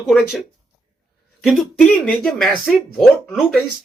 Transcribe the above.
করেছে। কিন্তু তিন, এই যে ম্যাসিভ ভোট লুট, এই